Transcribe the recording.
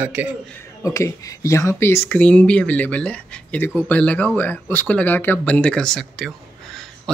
के। ओके, यहाँ पे स्क्रीन भी अवेलेबल है, ये देखो ऊपर लगा हुआ है, उसको लगा के आप बंद कर सकते हो। और।